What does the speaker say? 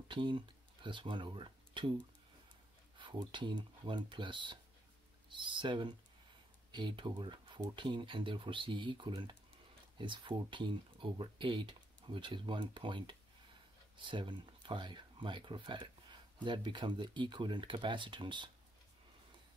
14 plus 1 over 2, 14, 1 plus 7, 8 over 14, and therefore C equivalent is 14 over 8, which is 1.75 microfarad. That becomes the equivalent capacitance.